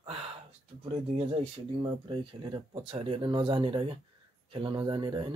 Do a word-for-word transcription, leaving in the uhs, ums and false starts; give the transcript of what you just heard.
यस्तो पुरै दुखेछ स्केटिङमा पुरै खेलेर पछाडि होइन, नजानेर क्या, खेल्न नजानेर होइन।